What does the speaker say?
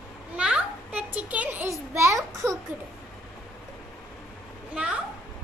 Now the chicken is well cooked. Now